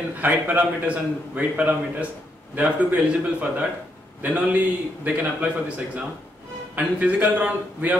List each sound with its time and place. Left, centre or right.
0.2 s a man's voice: right
6.7 s a man's voice: centre